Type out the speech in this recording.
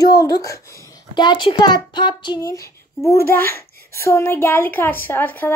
Olduk. Gerçek hayat PUBG'nin burada sonuna geldik arkadaşlar.